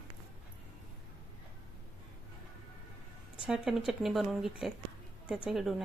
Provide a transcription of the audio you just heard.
साईडला मी चटणी बनवून घेतली, त्याचं हिडून.